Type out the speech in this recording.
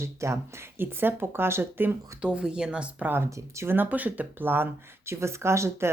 Життя. І це покаже тим, хто ви є насправді. Чи ви напишете план, чи ви скажете.